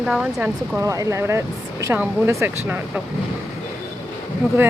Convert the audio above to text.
ഉണ്ടാവാൻ ചാൻസ് കുറവാണ്. ഇല്ല, ഇവിടെ ഷാമ്പൂവിന്റെ സെക്ഷനാണ് കേട്ടോ. നമുക്ക്.